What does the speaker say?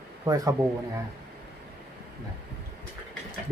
ถ้วยคาบูนะฮะ นะ